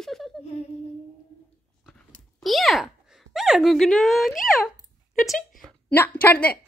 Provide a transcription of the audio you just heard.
გია। میرا گگنا گیا۔ نا، چھڈ دے۔